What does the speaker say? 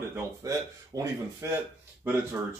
It don't fit, won't even fit, but it's